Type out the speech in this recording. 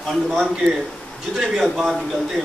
अंडमान के जितने भी अखबार निकलते हैं।